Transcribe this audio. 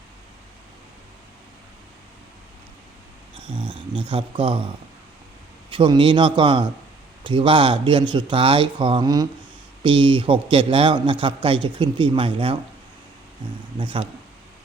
นะครับก็ ช่วงนี้เนาะก็ ถือว่าเดือนสุดท้ายของปี 67 แล้วนะครับใกล้จะขึ้นปีใหม่แล้ว นะครับ